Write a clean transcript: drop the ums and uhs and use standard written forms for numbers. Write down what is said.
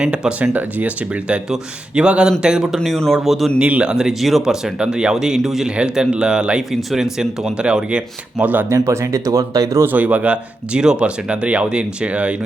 8% GST ಬೀಳ್ತಾ ಇತ್ತು. ಇವಾಗ ಅದನ್ನು ತೆಗೆದುಬಿಟ್ಟು ನೀವು ನೋಡ್ಬೋದು, ನಿಲ್, ಅಂದರೆ 0%. ಅಂದರೆ ಯಾವುದೇ individual health and life insurance ಏನು ತೊಗೊತಾರೆ, ಅವರಿಗೆ ಮೊದಲು 18% ತೊಗೊತಾ ಇದ್ರು. ಸೊ ಇವಾಗ 0%, ಅಂದರೆ ಯಾವುದೇ ಏನು.